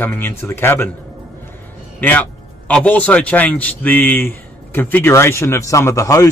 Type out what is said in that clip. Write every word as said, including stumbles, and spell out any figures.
Coming into the cabin. Now, I've also changed the configuration of some of the hose.